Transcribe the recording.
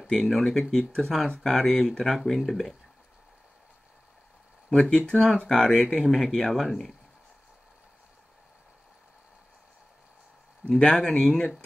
තියෙන්න ඕන එක චිත්ත සංස්කාරයේ විතරක් වෙන්න බෑ. මොකද චිත්ත සංස්කාරයට එහෙම හැකියාවක් නෑ. නිදාගෙන ඉන්න.